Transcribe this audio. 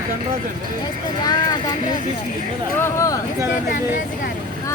ధనరాజు గారు. ఓహో. ధనరాజు గారు.